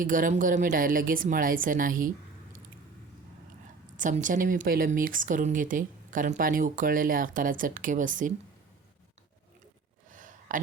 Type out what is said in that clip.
गरम गरम आहे, लगेच मळायचं नाही. चमच्याने मी पहिलं मिक्स करून घेते, कारण पाणी उकळलेल्या हाताला चटके बसतील. आणि